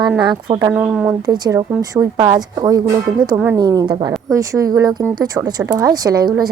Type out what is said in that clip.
নাক ফোটানোর মধ্যে যেরকম সুই পাওয়া যায় ওইগুলো কিন্তু তোমরা নিয়ে নিতে পারো। ওই সুইগুলো কিন্তু ছোট ছোট হয়, সেলাইগুলো।